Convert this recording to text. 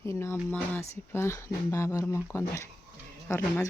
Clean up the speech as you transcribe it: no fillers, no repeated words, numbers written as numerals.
ಇನ್ನು ಅಮ್ಮ, ಆಸಿಫ, ನಮ್ಮ ಬಾಬಾರು ಮಕ್ಕೊಂದಾರೆ. ಅವ್ರು ನಮಾಜ್.